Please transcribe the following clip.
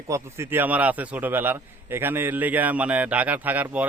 কত স্মৃতি আমার আছে ছোটবেলার। এখানে এর লেগে মানে ঢাকা থাকার পর।